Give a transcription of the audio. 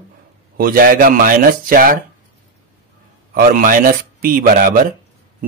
हो जाएगा -4 और -p बराबर।